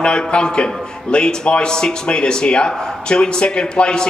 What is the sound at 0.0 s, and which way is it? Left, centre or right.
A man's voice, left.